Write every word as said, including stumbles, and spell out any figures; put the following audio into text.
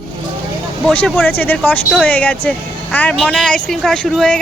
বসে পড়েছে, এদের কষ্ট হয়ে গেছে। আর মনার আইসক্রিম খাওয়া শুরু হয়ে।